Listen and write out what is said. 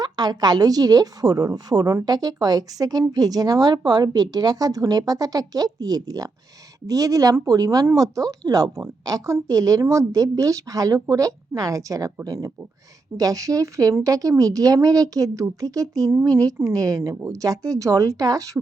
আর কালো জিরে ফোড়ন। ফোড়নটাকে কয়েক সেকেন্ড ভেজে নেওয়ার পর বেটে রাখা ধনে পাতাটাকে দিয়ে দিলাম। দিয়ে দিলাম পরিমাণ মতো লবণ। এখন তেলের মধ্যে বেশ ভালো করে নাড়াচাড়া করে নেব। গ্যাসের ফ্লেমটাকে মিডিয়ামে রেখে 2 থেকে 3 মিনিট নেড়ে নেব, যাতে জলটা।